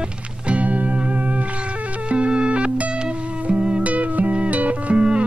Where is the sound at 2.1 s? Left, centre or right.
Right.